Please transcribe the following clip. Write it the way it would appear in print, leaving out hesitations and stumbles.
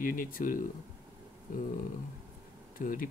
You need to.